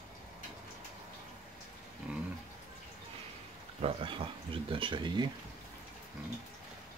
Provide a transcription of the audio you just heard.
رائحة جدا شهية.